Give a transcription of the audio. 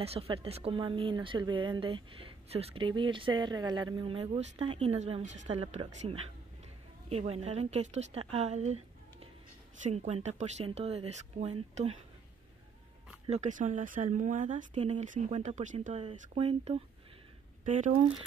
Las ofertas como a mí, no se olviden de suscribirse, regalarme un me gusta y nos vemos hasta la próxima. Y bueno, saben que esto está al 50% de descuento. Lo que son las almohadas tienen el 50% de descuento, pero